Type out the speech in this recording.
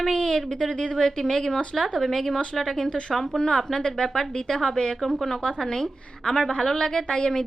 আমি এর ভিতরে দিয়ে দেবো একটি ম্যাগি মশলা। তবে ম্যাগি মশলাটা কিন্তু সম্পূর্ণ আপনাদের ব্যাপার, দিতে হবে এরকম কোনো কথা নেই। আমার ভালো লাগে তাই আমি।